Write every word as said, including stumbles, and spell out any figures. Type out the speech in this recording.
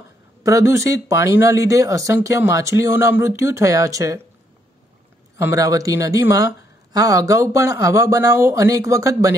પ્રદૂષિત પાણીના લીધે અસંખ્ય માછલીઓના મૃત્યુ થયા છે. અમરાવતી નદીમાં આ અગાઉ પણ આવા બનાવો અનેક વખત બન્યા.